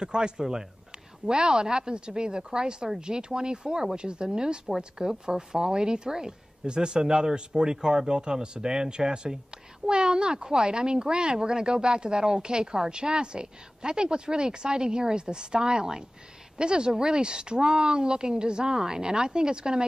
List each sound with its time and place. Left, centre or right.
0.0 s a woman's voice: right